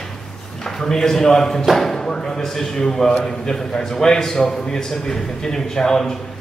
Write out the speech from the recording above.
For me, as you know, I've continued to work on this issue in different kinds of ways. So for me, it's simply the continuing challenge.